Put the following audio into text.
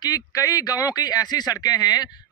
कि कई गांवों की ऐसी सड़कें हैं।